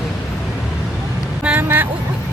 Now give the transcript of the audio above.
มามาอุ๊ยอุ๊ย